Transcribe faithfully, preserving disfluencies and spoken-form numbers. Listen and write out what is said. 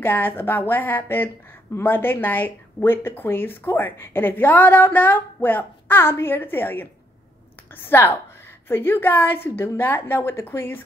Guys about what happened Monday night with the Queen's Court. And if y'all don't know, well, I'm here to tell you. So, for you guys who do not know what the Queen's